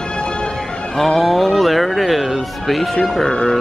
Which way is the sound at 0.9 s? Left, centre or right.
Centre.